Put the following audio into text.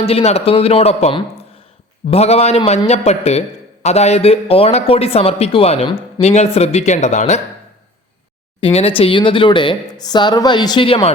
നടത്തുന്നതിനോടൊപ്പം ഭഗവാന് മഞ്ഞപ്പട്ട്, അതായത് ഓണക്കോടി സമർപ്പിക്കുവാനും നിങ്ങൾ ശ്രദ്ധിക്കേണ്ടതാണ്. ഇങ്ങനെ ചെയ്യുന്നതിലൂടെ സർവ ഐശ്വര്യമാണ്.